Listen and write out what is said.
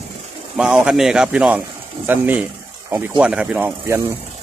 มาเอาคันนี้ครับพี่น้องซันนี่ของพี่ขวนนะครับพี่น้องเปลี่ยน